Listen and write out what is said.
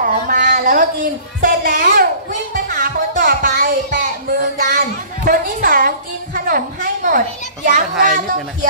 ของมาแล้วก็กิน เสร็จแล้ววิ่งไปหาคนต่อไป แปะมือกัน คนที่สองกินขนมให้หมดย้ำว่าต้องเคี้ยว